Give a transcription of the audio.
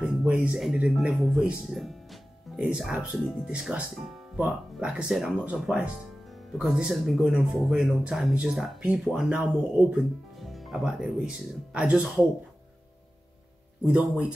Where it's ended in level of racism is absolutely disgusting. But like I said, I'm not surprised because this has been going on for a very long time. It's just that people are now more open about their racism. I just hope we don't wait.